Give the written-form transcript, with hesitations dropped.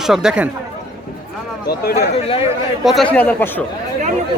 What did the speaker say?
দর্শক দেখেন, 85,500।